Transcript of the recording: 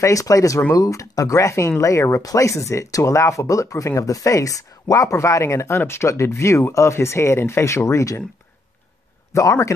Faceplate is removed, a graphene layer replaces it to allow for bulletproofing of the face while providing an unobstructed view of his head and facial region. The armor can